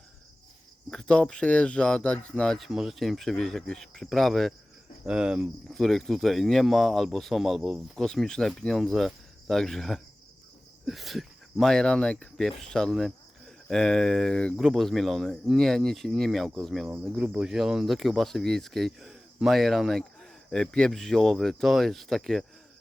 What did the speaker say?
Kto przyjeżdża, dać znać, możecie im przywieźć jakieś przyprawy, których tutaj nie ma, albo są, albo kosmiczne pieniądze. Także majeranek, pieprz czarny, grubo zmielony, nie miałko zmielony, grubo zielony, do kiełbasy wiejskiej, majeranek, pieprz ziołowy, to jest takie.